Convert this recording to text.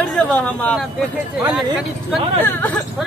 जेबो हम आब। देखै छै। मालिक। कनि।